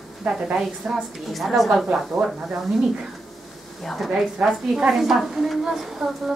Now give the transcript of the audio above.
Da, trebuia extras, că ei n-aveau calculator, n-aveau nimic. Trebuia extras fiecare în parte. Cu calculator.